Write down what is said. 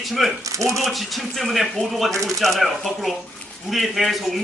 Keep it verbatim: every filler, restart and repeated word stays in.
지침은 보도 지침 때문에 보도가 되고 있지 않아요. 거꾸로 우리에 대해서.